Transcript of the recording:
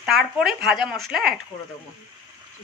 তারপরে ভাজা মশলা অ্যাড করে দেবো।